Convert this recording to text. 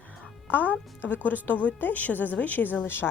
А використовую те, що зазвичай залишається.